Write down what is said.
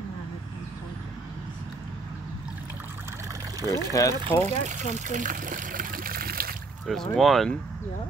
Is there a tadpole? Yep, got something. There's one. Yeah.